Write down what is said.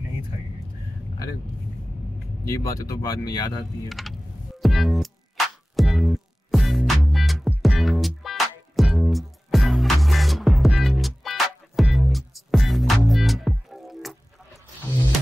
नहीं था ये। अरे ये बातें तो बाद में याद आती है।